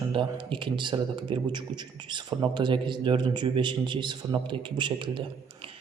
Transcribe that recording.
İkinci sıradaki 1.5, üçüncü 0.8, dördüncü, beşinci 0.2, bu şekilde.